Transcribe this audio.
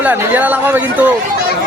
নিজেরা লাফাবে কিন্তু।